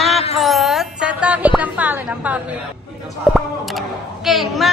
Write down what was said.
ากเพิร์ธเชสเตอร์พริกน้ำปลาหรือน้ำปลาพริก เก่งมาก